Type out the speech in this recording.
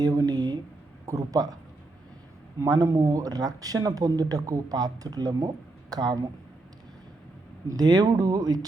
దేవుని కృప. మనము రక్షణ పొందుటకు పాత్రులము కాము. దేవుడు.